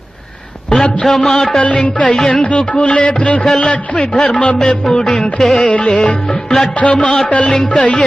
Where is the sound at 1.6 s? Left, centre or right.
Left.